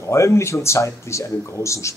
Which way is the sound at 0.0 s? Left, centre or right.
Left.